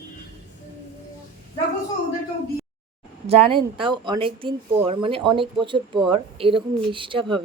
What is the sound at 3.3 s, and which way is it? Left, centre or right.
Speech, centre.